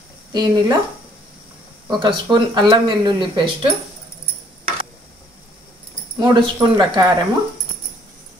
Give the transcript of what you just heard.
దీనిలో 1 స్పూన్ అల్లం వెల్లుల్లి పేస్టు, 3 స్పూన్ల కారము.